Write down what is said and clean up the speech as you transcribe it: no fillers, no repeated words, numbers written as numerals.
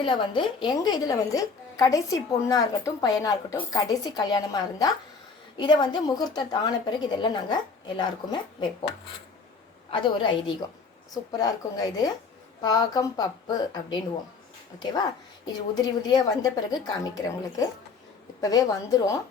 இதில் வந்து எங்கள் இதில் வந்து கடைசி பொண்ணாக இருக்கட்டும் பையனாக இருக்கட்டும் கடைசி கல்யாணமாக இருந்தால் இதை வந்து முகூர்த்தம் ஆன பிறகு இதெல்லாம் நாங்கள் எல்லாருக்குமே வைப்போம். அது ஒரு ஐதீகம். சூப்பராக இருக்குங்க. இது பாகம் பப்பு அப்படின்னுவோம். ஓகேவா? இது உதிரி உதிரியாக வந்த பிறகு காமிக்கிறேன் உங்களுக்கு. இப்போவே வந்துடும்.